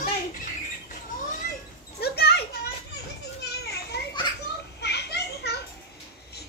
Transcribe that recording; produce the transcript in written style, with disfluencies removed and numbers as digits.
Được rồi.